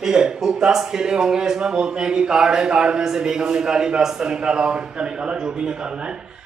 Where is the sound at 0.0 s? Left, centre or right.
Centre.